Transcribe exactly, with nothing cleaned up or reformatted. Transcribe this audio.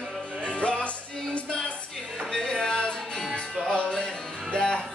Frost stings my skin, there's leaves fall and I.